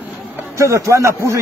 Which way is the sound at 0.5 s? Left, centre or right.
Right.